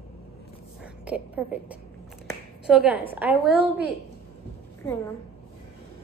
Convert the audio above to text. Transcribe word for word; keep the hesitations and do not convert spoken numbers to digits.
Okay, perfect. So guys, I will be, hang on.